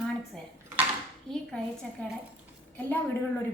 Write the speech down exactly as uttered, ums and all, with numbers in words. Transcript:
കാണിച്ചു തരാം. ഈ കൈച്ചക്കയുടെ എല്ലാ വീടുകളിലും ഒരു.